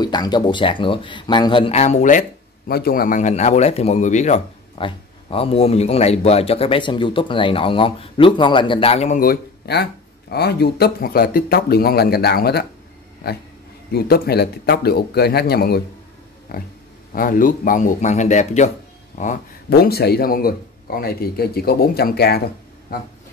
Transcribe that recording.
Tặng cho bộ sạc nữa. Màn hình AMOLED, nói chung là màn hình AMOLED thì mọi người biết rồi. Đây, đó, mua những con này về cho các bé xem YouTube này nọ ngon, lướt ngon lành cành đào nha mọi người nhá. Đó, YouTube hoặc là TikTok đều ngon lành cành đào hết á. Đây, YouTube hay là TikTok đều ok hết nha mọi người. Đây, đó, lướt bao mượt, màn hình đẹp chưa? Đó, 4 xị thôi mọi người. Con này thì chỉ có 400k thôi. Đó.